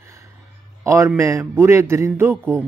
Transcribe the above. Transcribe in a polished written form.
और मैं बुरे दरिंदों को।